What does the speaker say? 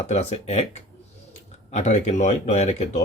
হাতের আছে 1, 8 আর 1 9, 9 আর 1 10।